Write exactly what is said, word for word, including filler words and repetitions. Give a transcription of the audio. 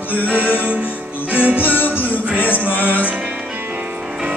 Blue, blue, blue, blue Christmas.